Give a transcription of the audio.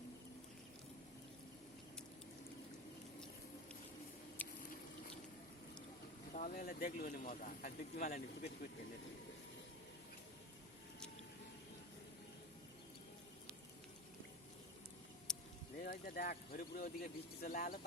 তাহলে দেখলো মজা, খালি ডুবকি মারানি পুকুর পুকুর। ওই দেখ, হরিপুরে ওদিকে বৃষ্টি চলে আলো।